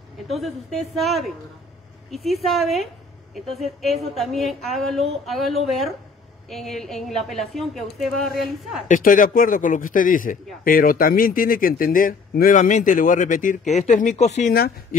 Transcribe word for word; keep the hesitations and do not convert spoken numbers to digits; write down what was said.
Entonces usted sabe. Y si sabe, entonces eso también hágalo, hágalo ver en, el, en la apelación que usted va a realizar. Estoy de acuerdo con lo que usted dice, Ya. pero también tiene que entender, nuevamente le voy a repetir, que esto es mi cocina y